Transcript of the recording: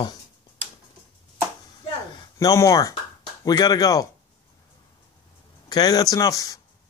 No more. We gotta go. Okay, that's enough.